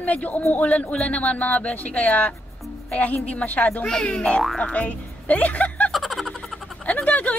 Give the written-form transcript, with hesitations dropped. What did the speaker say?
Medyo umuulan-ulan naman mga beshi, kaya hindi masyadong mainit, okay? Anong gagawin?